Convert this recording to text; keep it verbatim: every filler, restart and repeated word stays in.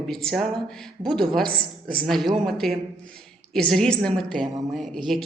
Обіцяла, буду вас знайомити із різними темами, які